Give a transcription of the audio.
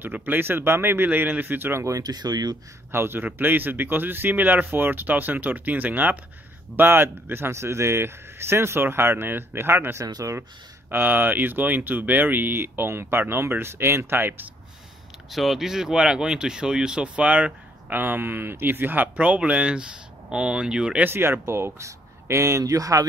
To replace it, but maybe later in the future I'm going to show you how to replace it, because it's similar for 2013 and up, but the sensor harness, the harness sensor, is going to vary on part numbers and types. So this is what I'm going to show you so far. If you have problems on your SCR box and you have